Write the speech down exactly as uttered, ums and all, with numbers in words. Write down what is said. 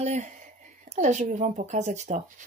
Ale, ale żeby Wam pokazać, to